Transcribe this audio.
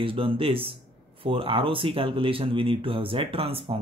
Based on this, for ROC calculation we need to have Z transform.